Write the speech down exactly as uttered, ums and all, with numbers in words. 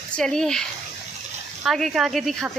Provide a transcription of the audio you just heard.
चलिए आगे का आगे दिखाते।